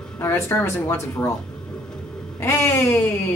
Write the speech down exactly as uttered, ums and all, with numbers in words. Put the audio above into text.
Alright, let's turn this in once and for all. Hey!